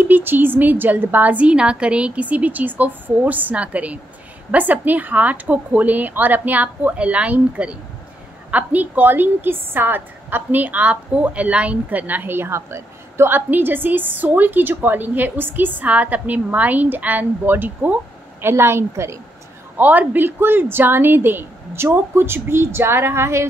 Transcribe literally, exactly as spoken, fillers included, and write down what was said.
भी चीज़ में जल्दबाजी ना करें, किसी भी चीज़ को फोर्स ना करें, बस अपने हार्ट को खोलें और अपने आप को अलाइन करें। अपनी कॉलिंग के साथ अपने आप को अलाइन करना है यहाँ पर। तो अपनी जैसे सोल की जो कॉलिंग है उसके साथ अपने mind and body को अलाइन करें और बिल्कुल जाने दें जो कुछ भी जा रहा है।